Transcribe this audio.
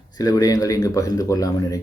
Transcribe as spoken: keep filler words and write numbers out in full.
சில விடயங்களை இங்கு பகிர்ந்து கொள்ளாமல் நினைக்கிறேன்.